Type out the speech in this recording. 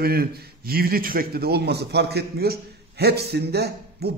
Yivli tüfekte de olması fark etmiyor. Hepsinde bu.